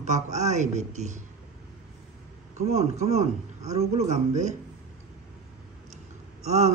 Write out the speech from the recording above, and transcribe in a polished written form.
Pak ai beti. Come on, come on. Aru gulu gambe.